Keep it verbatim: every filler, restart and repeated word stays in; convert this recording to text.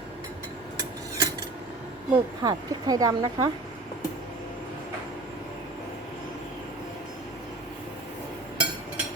หมึกผัดพริกไทยดำนะคะ